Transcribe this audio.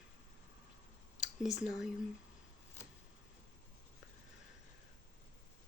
Не знаю.